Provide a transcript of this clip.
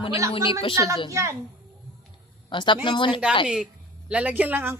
Muni-muni pa siya dyan. Oh, stop na muna. Ang dami. Lalagyan lang ang